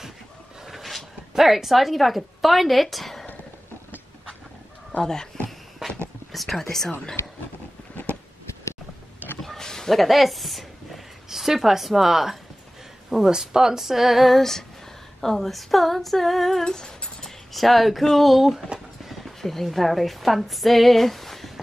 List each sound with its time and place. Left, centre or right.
0.7 s a sound: centre
1.3 s a woman's voice: centre
5.0 s speech: left
6.5 s speech: centre
9.6 s a sound: centre
9.8 s speech: centre
11.2 s speech: centre
14.3 s a woman's voice: centre
16.6 s a sound: left
17.2 s a sound: centre
18.1 s a woman's voice: centre
19.4 s a woman's voice: centre